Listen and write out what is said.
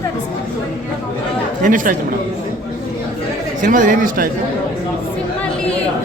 ಏನು ಇಷ್ಟ ಆಯಿತು ಮೇಡಮ್ ಸಿನಿಮಾದಲ್ಲಿ? ಏನು ಇಷ್ಟ ಆಯಿತು? ಸಿನಿಮಾಲಿ.